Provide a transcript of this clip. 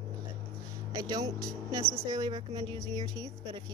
But I don't necessarily recommend using your teeth, but if